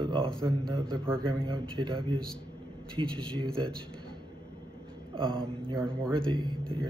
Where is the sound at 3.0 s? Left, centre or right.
Centre.